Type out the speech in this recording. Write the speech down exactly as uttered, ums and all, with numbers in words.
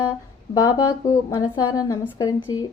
బాబాకు మనసారా నమస్కరించి.